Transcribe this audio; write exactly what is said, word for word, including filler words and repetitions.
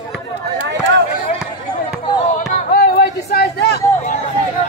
Hey, wait, size na!